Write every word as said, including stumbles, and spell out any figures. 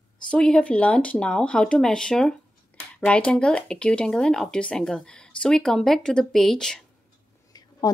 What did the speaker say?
So you have learned now how to measure right angle, acute angle and obtuse angle. So we come back to the page.